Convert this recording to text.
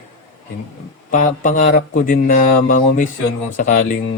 Pangarap ko din na mangomisyon kung sakaling.